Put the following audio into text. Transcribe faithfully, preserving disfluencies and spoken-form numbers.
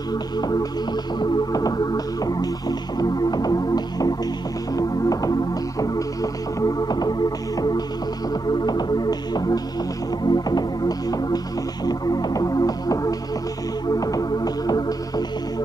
(no speech)